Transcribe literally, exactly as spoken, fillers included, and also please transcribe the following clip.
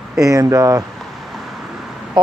And uh,